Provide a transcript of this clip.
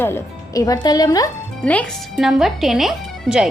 চলো এবার তাহলে আমরা নেক্সট নাম্বার 10-এ যাই।